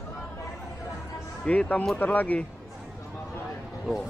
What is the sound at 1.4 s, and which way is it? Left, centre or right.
Speech, left.